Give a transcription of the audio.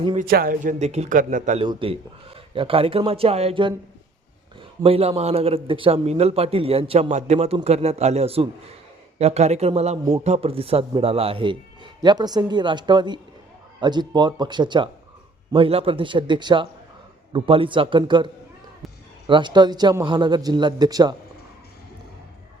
मोहिमेचे आयोजन देखील करण्यात आले होते. या कार्यक्रमाचे आयोजन महिला महानगर अध्यक्षा मीनल पाटील यांच्या माध्यमातून करण्यात आले असून या कार्यक्रमाला मोठा प्रतिसाद मिळाला आहे. या प्रसंगी राष्ट्रवादी अजित पवार पक्षाच्या महिला प्रदेशाध्यक्षा रुपाली चाकणकर, राष्ट्रवादीच्या महानगर जिल्हाध्यक्षा